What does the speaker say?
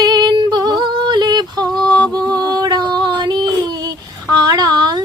বলে ভবরানী আড়াল।